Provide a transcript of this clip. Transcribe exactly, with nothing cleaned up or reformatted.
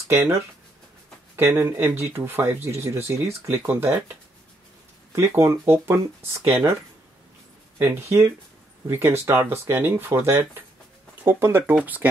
Scanner, Canon M G two five zero zero series, click on that. Click on open scanner, and here we can start the scanning. For that, open the top scanner.